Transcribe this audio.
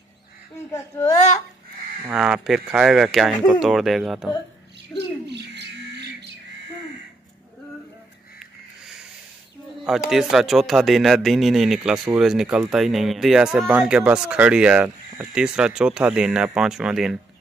हाँ फिर खाएगा क्या, इनको तोड़ देगा तो। आज तीसरा चौथा दिन है, दिन ही नहीं निकला, सूरज निकलता ही नहीं है। ऐसे बन के बस खड़ी है। तीसरा चौथा दिन है, पांचवा दिन।